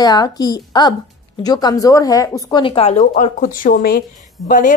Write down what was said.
कि अब जो कमजोर है उसको निकालो और खुद शो में बने।